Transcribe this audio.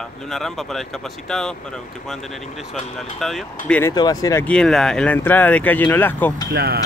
De una rampa para discapacitados, para que puedan tener ingreso al estadio. Bien, esto va a ser aquí en la entrada de calle Nolasco. Claro.